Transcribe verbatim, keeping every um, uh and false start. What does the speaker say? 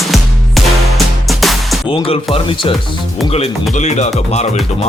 உங்கள் பர்னிச்சர்ஸ் உங்களின் முதலீடாக மாற வேண்டுமா?